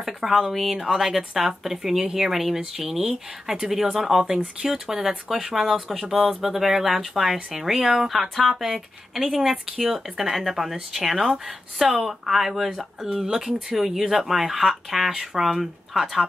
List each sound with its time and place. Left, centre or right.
0.0 s speech: centre